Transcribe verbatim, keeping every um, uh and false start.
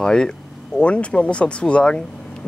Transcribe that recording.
Und man muss dazu sagen,